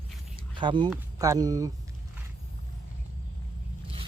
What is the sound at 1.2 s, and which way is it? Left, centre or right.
Speech, centre.